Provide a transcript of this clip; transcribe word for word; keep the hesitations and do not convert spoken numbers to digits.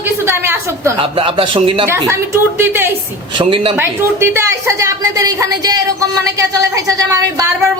কিছুতে আমি আসক্ত না। আপনার আপনার সঙ্গীর নাম কি? জাস্ট আমি ট্যুর দিতে আইছি। ভাই, সঙ্গীর নাম কি? ট্যুর দিতে আইসা যে আপনাদের এখানে যে এরকম মানে কেচালে ফাইসা যাম, আমি বারবার।